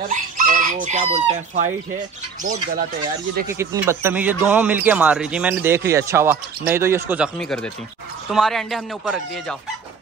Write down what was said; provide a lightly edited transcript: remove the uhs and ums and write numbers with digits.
और वो क्या बोलते हैं, फाइट है, बहुत गलत है यार। ये देखिए कितनी बदतमीज है, दोनों मिलके मार रही थी, मैंने देख लिया, अच्छा हुआ, नहीं तो ये उसको जख्मी कर देती। तुम्हारे अंडे हमने ऊपर रख दिए, जाओ।